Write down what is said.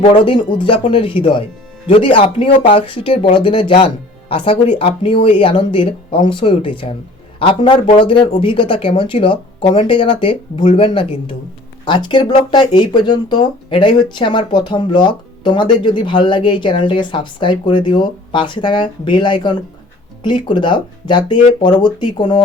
বড়দিন উদযাপনের হৃদয়। যদি আপনিও পার্ক স্ট্রিটের বড়দিনে যান, আশা করি আপনিও এই আনন্দের অংশ হয়ে উঠেছেন। আপনার বড়দিনের অভিজ্ঞতা কেমন ছিল কমেন্টে জানাতে ভুলবেন না কিন্তু। আজকের ব্লগটা এই পর্যন্ত। এটাই হচ্ছে আমার প্রথম ব্লগ। তোমাদের যদি ভালো লাগে এই চ্যানেলটাকে সাবস্ক্রাইব করে দিও, পাশে থাকা bell icon click করে দাও, যাতে পরবর্তী কোনো।